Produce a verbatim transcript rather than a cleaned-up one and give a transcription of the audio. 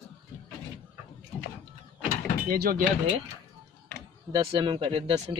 ये जो गैप है दस एम एम का, दस सेंटी।